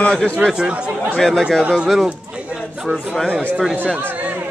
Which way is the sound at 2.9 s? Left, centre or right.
Right.